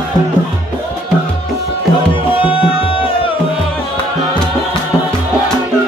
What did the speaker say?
(no speech)